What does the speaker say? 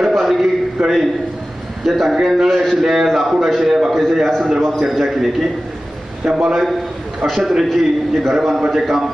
नगरपालिके कडेन जे तांचे कडेन नळे आशिल्ले, लाकूड आशिल्ले, बाकीचे ह्या संदर्भात चर्चा केली की तेंपाक अशा तरेची जी घरां बांदपाचें काम.